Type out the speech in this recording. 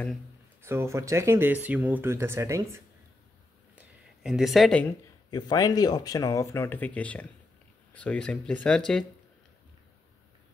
So for checking this, you move to the settings. In the setting, you find the option of notification. So you simply search it.